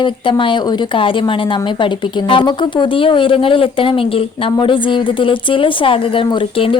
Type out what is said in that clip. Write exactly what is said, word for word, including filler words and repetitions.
വ്യക്തമായ ഒരു കാര്യമാണ് നമ്മെ പഠിപ്പിക്കുന്നത്. നമുക്ക് പുതിയ ഉയരങ്ങളിൽ എത്തണമെങ്കിൽ നമ്മുടെ ജീവിതത്തിലെ ചില ശാഖകൾ മുറിക്കേണ്ടി.